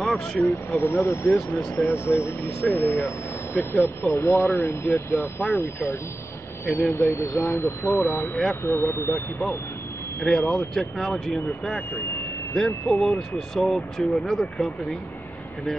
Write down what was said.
Offshoot of another business, as you say, they picked up water and did fire retardant, and then they designed the Flowdog after a rubber ducky boat, and they had all the technology in their factory. Then Full Lotus was sold to another company, and